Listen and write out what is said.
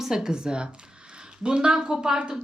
Sakızı. Bundan kopartıp.